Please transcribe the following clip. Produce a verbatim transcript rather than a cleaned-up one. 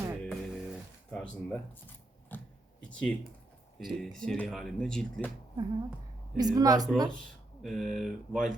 E, tarzında. İki e, seri halinde ciltli. Hı hı. Biz E, bunu aslında Warcross, e, Wild.